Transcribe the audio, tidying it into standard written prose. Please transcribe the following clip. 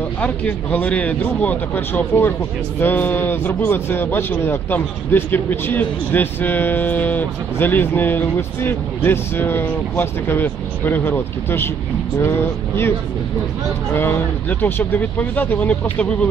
Арки галереї другого та першого поверху. Зробили це, бачили як, там десь кирпичі, десь залізні листи, десь пластикові перегородки. Тож і для того, щоб не відповідати, вони просто вивели.